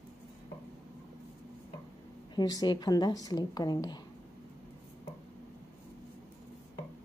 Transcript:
फिर से एक फंदा स्लिप करेंगे।